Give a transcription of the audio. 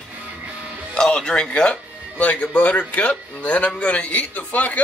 I'll drink up like a buttercup, and then I'm gonna eat the fuck